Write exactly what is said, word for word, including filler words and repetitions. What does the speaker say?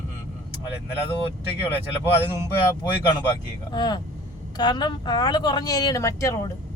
ഉം, ഉം. അല്ല, ഇന്നലെ അത് ഒറ്റയ്ക്കുള്ള, ചിലപ്പോ അതിന് മുമ്പേ പോയി കാണും ബാക്കിയൊക്കെ. ആ, കാരണം ആള് കുറഞ്ഞ ഏരിയയാണ് മറ്റേ റോഡ്.